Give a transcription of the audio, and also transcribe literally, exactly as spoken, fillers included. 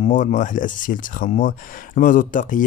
المراحل الأساسية للتخمر، المردود الطاقية.